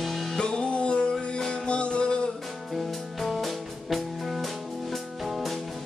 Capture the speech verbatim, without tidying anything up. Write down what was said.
Don't worry, mother.